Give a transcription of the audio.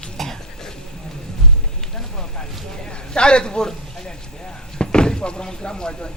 யார் எடுத்து போடு. அப்புறம் கிராம.